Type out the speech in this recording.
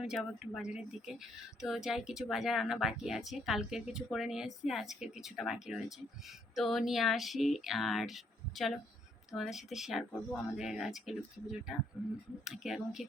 আমি যাবো একটু বাজারের দিকে। তো যাই, কিছু বাজার আনা বাকি আছে, কালকে কিছু করে নিয়ে এসেছি, আজকে কিছুটা বাকি রয়েছে, তো নিয়ে আসি। আর চলো তোমাদের সাথে শেয়ার করব আমাদের আজকে লক্ষ্মী পুজোটা কীরকম কী।